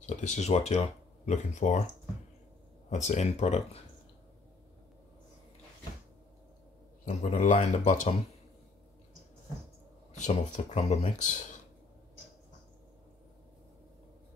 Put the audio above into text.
So this is what you're looking for. That's the end product. I'm going to line the bottom some of the crumble mix.